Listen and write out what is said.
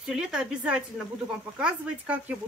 Все лето обязательно буду вам показывать, как я буду.